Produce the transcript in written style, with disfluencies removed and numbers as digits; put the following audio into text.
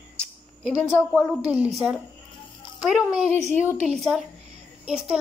He pensado cuál utilizar, pero me he decidido utilizar este.